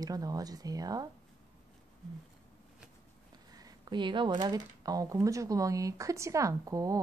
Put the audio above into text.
밀어 넣어주세요. 얘가 워낙에 고무줄 구멍이 크지가 않고.